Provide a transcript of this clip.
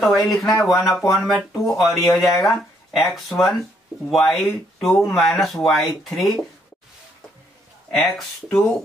तो वही लिखना है 1 अपॉन में 2 और ये हो जाएगा x1 y2 minus y3 x2।